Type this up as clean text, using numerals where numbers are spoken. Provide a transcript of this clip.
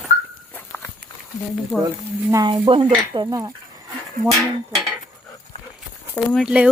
नाही, बंद होतं ना म्हणून तर. तर म्हटलं.